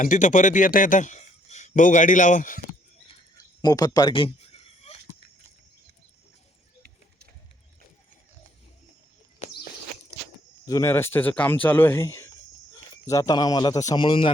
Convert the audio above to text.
आणि तिथं परत येता येता भाऊ गाडी लावा, मोफत पार्किंग. जुन्या रस्त्याचं काम चालू आहे. जाताना आम्हाला आता सांभाळून.